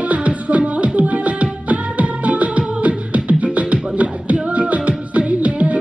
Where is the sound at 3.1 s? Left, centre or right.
Right.